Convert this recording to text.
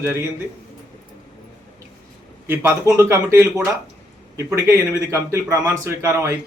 జరిగింది. ఈ 11 కమిటీలు కూడా ఇప్పటికే 8 కమిటీలు ప్రమాణ స్వీకారం అయిపోయి.